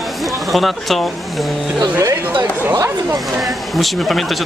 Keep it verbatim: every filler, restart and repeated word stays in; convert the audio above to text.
Ponadto musimy pamiętać o